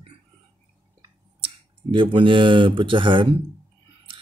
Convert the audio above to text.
Dia punya pecahan.